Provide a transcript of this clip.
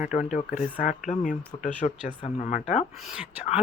అటువంటి ఒక రిసార్ట్లో మేము ఫోటోషూట్ చేస్తాం అన్నమాట. చాలా.